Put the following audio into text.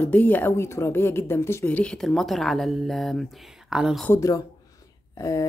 أرضية قوي، ترابيه جدا، بتشبه ريحه المطر على الخضرة.